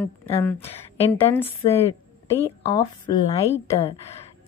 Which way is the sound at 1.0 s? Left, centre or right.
Centre.